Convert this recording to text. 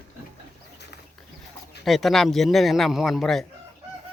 ได้แต่น้ำเย็นได้เนี่ยน้ำร้อนบ่ได้